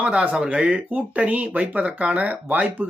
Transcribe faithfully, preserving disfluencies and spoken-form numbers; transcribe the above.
ராமதாஸ் அவர்கள் கூட்டணி வைப்பதற்கான வாய்ப்பு.